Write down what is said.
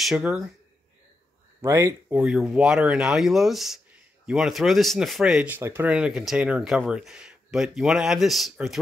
Sugar, right? Or your water and allulose. You want to throw this in the fridge, like put it in a container and cover it. But you want to add this or throw